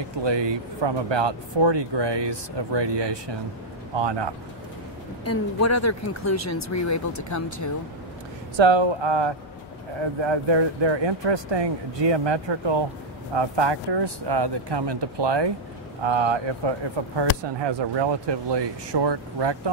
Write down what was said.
From about 40 grays of radiation on up. And what other conclusions were you able to come to? So there are interesting geometrical factors that come into play. If a person has a relatively short rectum,